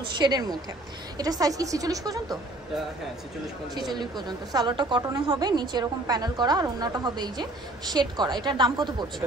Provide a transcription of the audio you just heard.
শেডের মধ্যে। এটা সাইজ কি 46 পর্যন্ত? হ্যাঁ, 46 পর্যন্ত। 46 পর্যন্ত। সালোয়ারটা কটনে হবে, নিচে এরকম প্যানেল করা, আর ওড়নাটা হবে এই যে শেড করা। এটার দাম কত পড়ছে?